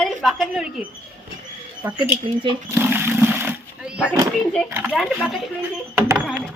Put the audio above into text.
അതിൽ ബക്കറ്റിലൊഴുക്കി. Bucket clean ചെയ്, bucket clean ചെയ്, ഞാൻ ബക്കറ്റ് ക്ലീൻ ചെയ്.